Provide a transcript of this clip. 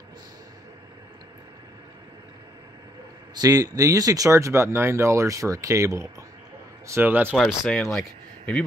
See, they usually charge about $9 for a cable. So that's why I was saying, like, if you